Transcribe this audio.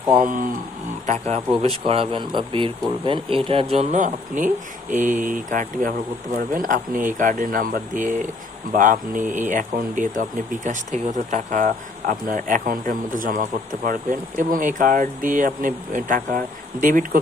কম টাকা প্রবেশ করাবেন বা বের করবেন, এটার জন্য আপনি এই কার্ডটি ব্যবহার করতে পারবেন। আপনি এই কার্ডের নাম্বার দিয়ে বা আপনি এই অ্যাকাউন্ট দিয়ে তো আপনি বিকাশ থেকেও তো টাকা আপনার অ্যাকাউন্টের মধ্যে জমা করতে পারবেন এবং এই কার্ড দিয়ে আপনি টাকা ডেবিট।